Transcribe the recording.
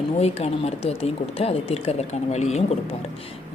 நோய்க்கான மருத்துவத்தையும் கொடுத்து அதை தீர்க்கிறதற்கான வழியையும் கொடுப்பார்.